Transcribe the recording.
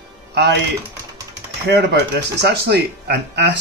I heard about this. It's actually an